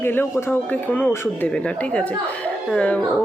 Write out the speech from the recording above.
গেলেও কোথাও ওকে কোনো ওষুধ দেবে না, ঠিক আছে।